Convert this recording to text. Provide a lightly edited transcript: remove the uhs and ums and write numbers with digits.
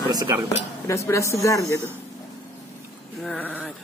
Pedas segar gitu. Pedas-pedas segar gitu. Nah.